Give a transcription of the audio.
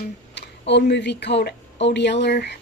Old movie called Old Yeller.